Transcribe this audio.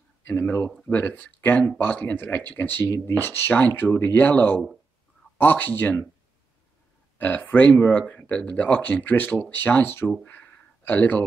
in the middle, but it can partly interact. You can see these shine through the yellow oxygen framework, the oxygen crystal shines through a little.